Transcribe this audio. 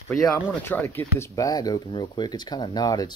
But yeah, I'm going to try to get this bag open real quick. It's kind of knotted.